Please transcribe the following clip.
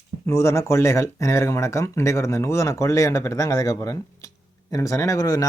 நூதன கொள்ளைகள். அனைவருக்கும் வணக்கம். இன்றைக்கு ஒரு இந்த நூதன கொள்ளை என்ற பேர் தான் கதைக்க போகிறேன். என்னென்னு சொன்னால், எனக்கு ஒரு